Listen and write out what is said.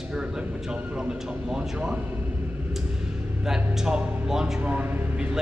Spirit level, which I'll put on the top longeron. That top longeron will be